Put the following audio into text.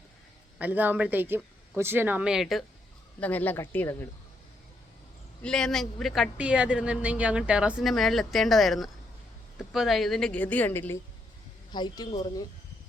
വലുതാകുമ്പോഴത്തേക്കും കൊച്ചുചേനും അമ്മയായിട്ട് ഇതങ്ങെല്ലാം കട്ട് ചെയ്തങ്ങിടും. ഇല്ലേ എന്ന് ഇവർ കട്ട് ചെയ്യാതിരുന്നിരുന്നെങ്കിൽ അങ്ങ് ടെറസിന്റെ മേളിൽ എത്തേണ്ടതായിരുന്നു. ഇപ്പോൾ ഇതിന്റെ ഗതി കണ്ടില്ലേ, ഹൈറ്റും കുറഞ്ഞ്.